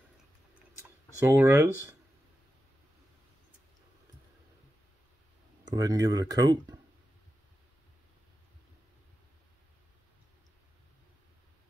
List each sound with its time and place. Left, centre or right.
1.2 s speech: centre
5.8 s speech: centre